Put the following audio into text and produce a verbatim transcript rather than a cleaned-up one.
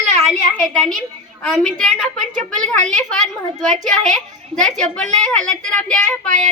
आली आहेत. आणि अ, मित्रांनो, आपण चप्पल घालणे फार महत्त्वाचे आहे. जर चप्पल नाही घालला तर आपल्या पाया.